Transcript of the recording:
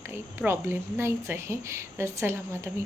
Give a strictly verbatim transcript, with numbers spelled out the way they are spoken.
काही प्रॉब्लेम नाहीच आहे. तर चला मग आता मी.